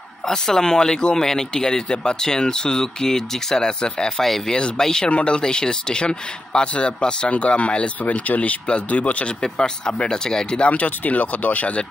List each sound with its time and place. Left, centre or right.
0.2 s speech: centre
4.2 s speech: centre; by 9.3 s left
9.4 s speech: centre
10.7 s speech: left